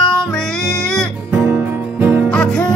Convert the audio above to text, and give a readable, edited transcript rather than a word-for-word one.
Me. I can't.